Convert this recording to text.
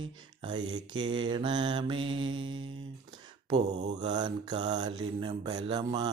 അയക്കേണമേ. പോകാൻ കാലിന് ബലമാ.